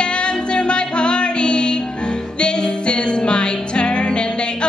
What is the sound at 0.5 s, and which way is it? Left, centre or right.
Music, left.